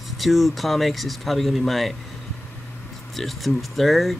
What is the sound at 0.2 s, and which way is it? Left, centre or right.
Speech, centre.